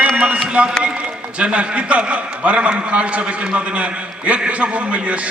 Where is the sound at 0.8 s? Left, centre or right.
Right.